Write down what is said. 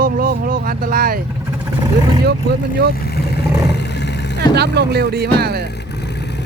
ลงลงลงอันตราย พื้นมันยุบพื้นมันยุบ แม่ดับลงเร็วดีมากเลย